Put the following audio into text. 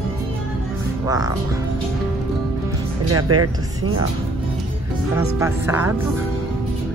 Uau! Ele é aberto assim, ó. Transpassado.